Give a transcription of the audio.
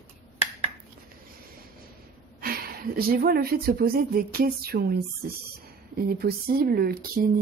J'y vois le fait de se poser des questions ici. Il est possible qu'il